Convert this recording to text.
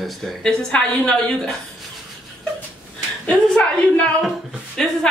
This is how you know you. This is how you know. This is how.